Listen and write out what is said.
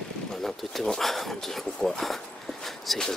まあ、なんといっても本当にここは生活。